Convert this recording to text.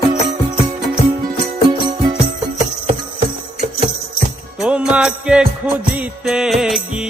তোমাকে খুঁজিতে।